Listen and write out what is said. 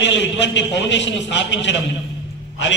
ఇటువంటి ఫౌండేషన్ స్థాపించడం.